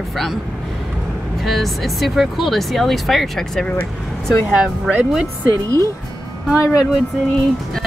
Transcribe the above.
From, because it's super cool to see all these fire trucks everywhere. So we have Redwood City. Hi, Redwood City.